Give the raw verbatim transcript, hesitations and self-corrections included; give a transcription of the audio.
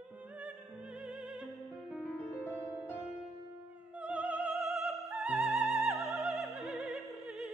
(no speech)